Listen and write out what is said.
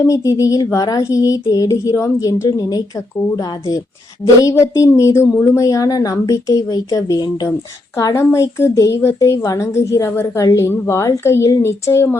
திதியில் வராகியை தேடுகிறோம் என்று நினைக்க கூடாது. தெய்வத்தின் மீது முழுமையான நம்பிக்கை வைக்க வேண்டும். கடமைக்கு தெய்வத்தை வணங்குகிறவர்களின் வாழ்க்கையில் நிச்சயமாக.